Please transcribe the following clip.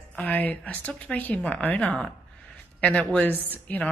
I stopped making my own art. And it was, you know,